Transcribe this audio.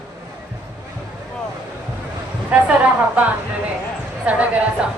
ದಸರಾ ಹಬ್ಬ ಅಂದ್ರೆ ಸಡಗರ.